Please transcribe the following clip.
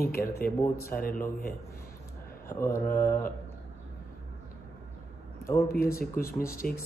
करते, बहुत सारे लोग हैं। और भी ऐसे कुछ मिस्टेक्स।